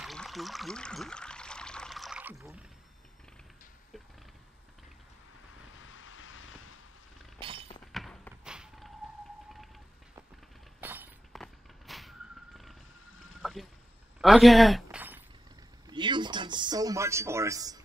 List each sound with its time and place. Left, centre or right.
0.0 s pour: centre
5.9 s vehicle: left
7.3 s breaking: right
7.9 s a sound: centre
10.8 s shatter: centre
11.4 s vehicle: centre
13.4 s rowboat: centre
14.2 s a sound: centre
15.9 s a sound: centre